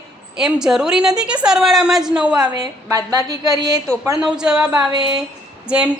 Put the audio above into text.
એમ જરૂરી નથી કે સરવાળામાં જ 9 આવે, બાદબાકી કરીએ તો પણ 9 જવાબ આવે. જેમ.